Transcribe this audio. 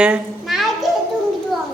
நாளைக்கு தூங்கிட்டு வாங்க.